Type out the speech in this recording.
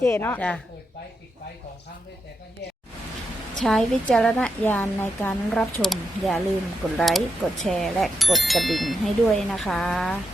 เจเนาะ จ้ะ ใช้วิจารณญาณในการรับชม อย่าลืมกดไลค์ กดแชร์ และกดกระดิ่งให้ด้วยนะคะ